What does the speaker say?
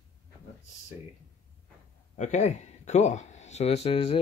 Let's see. Okay, cool. So this is